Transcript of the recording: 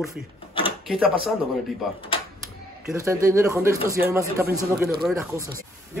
Murphy. ¿Qué está pasando con el Pipa? Que no está entendiendo los contextos y además está pensando que le robe las cosas.